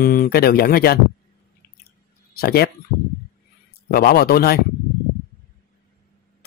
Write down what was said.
cái đường dẫn ở trên, sao chép rồi bỏ vào tool thôi.